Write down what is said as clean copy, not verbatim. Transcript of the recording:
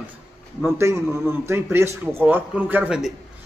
Não tem preço que eu coloco, porque eu não quero vender.